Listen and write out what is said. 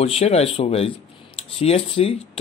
Share isomers CH3